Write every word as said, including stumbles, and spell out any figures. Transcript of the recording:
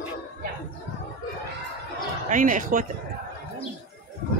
أين إخوتك؟